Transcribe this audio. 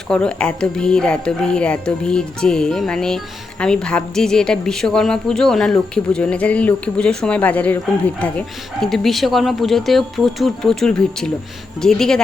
করো, এত ভিড়, এত ভিড়, এত ভিড় যে মানে আমি ভাবছি যে এটা বিশ্বকর্মা পুজো না লক্ষ্মী পুজো। ন্যাচারালি লক্ষ্মী পুজোর সময় বাজারে এরকম ভিড় থাকে, কিন্তু বিশ্বকর্মা পুজোতেও প্রচুর প্রচুর ভিড় ছিল। যেদিকে।